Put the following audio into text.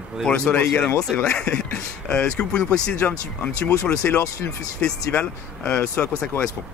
Pour le soleil également, c'est vrai. Est-ce que vous pouvez nous préciser déjà un petit mot sur le Sailors Film Festival, ce à quoi ça correspond?